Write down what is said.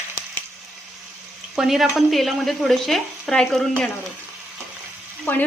पनीर आपण तेलामध्ये थोडेसे फ्राय करून घेणार आहोत. पनीर.